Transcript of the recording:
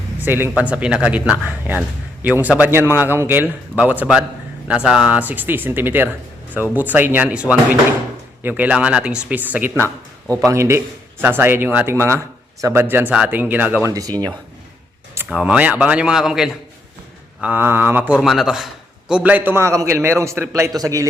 Ceiling fan sa pinakagitna. Yan. Yung sabad niyan, mga kamukil, bawat sabad nasa 60 cm. So both side niyan is 120. Yung kailangan nating space sa gitna upang hindi sasayad yung ating mga sabad dyan sa ating ginagawang disenyo. Oh, mamaya, abangan nyo, mga kamukil. Mapurma na to. Cube light to, mga kamukil. Merong strip light to sa gilid.